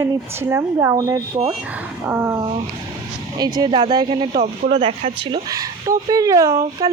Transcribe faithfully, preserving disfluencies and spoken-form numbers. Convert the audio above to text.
নিচ্ছিলাম গাউনের পর। এই যে দাদা এখানে টপগুলো দেখাচ্ছিল, টপের।